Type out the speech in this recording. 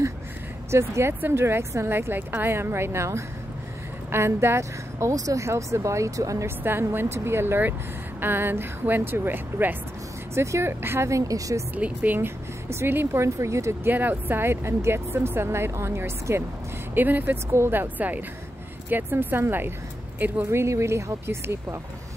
Just get some direct sunlight like I am right now. And that also helps the body to understand when to be alert and when to rest. So if you're having issues sleeping, it's really important for you to get outside and get some sunlight on your skin. Even if it's cold outside, get some sunlight. It will really, really help you sleep well.